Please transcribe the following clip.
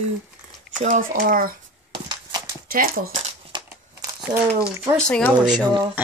Show off our tackle. So first thing I want to show off.